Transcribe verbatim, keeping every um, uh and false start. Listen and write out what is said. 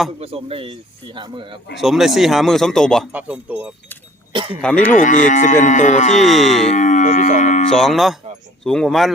เพิ่งผสมได้สี่หามือครับ สมได้สี่หามือสมโตบ่ ครับสมตัวครับ ถ้ามีลูกอีกสิเป็นโตที่ ตัวที่สองครับ สองเนาะ ครับผม สูงประมาณ